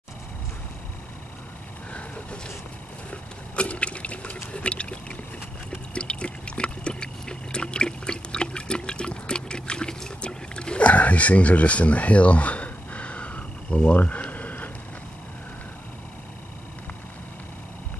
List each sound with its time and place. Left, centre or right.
1.9 s vehicle: left
3.1 s liquid: left
4.5 s boat: left
5.7 s water: left
13.9 s a sound: left